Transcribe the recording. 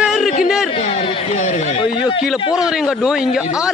நேருக்கு நேர். ஐயோ, கீழே போற வரையும் காட்டுவோம். இங்க.